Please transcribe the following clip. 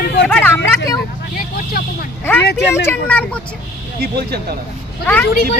এবার আমরা কেউ কে করছে অপমান? হ্যাঁ, পিএইচএন ম্যাম করছে। কি বলছেন তারা? হ্যাঁ? চুরি করে।